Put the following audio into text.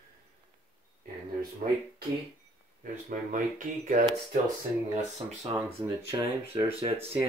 And there's Mikey. There's my Mikey. God's still singing us some songs in the chimes. There's that Santa.